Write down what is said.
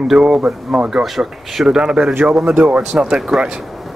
Door, but my gosh, I should have done a better job on the door. It's not that great.